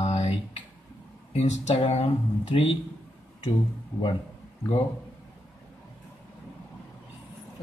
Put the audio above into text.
Like Instagram. 3, 2, 1, go.